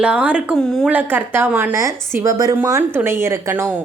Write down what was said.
எல்லாருக்கும் மூலகர்த்தாவான சிவபெருமான் துணை இருக்கணும்.